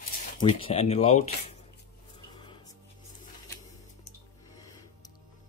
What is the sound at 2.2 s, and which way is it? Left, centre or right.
Music, centre.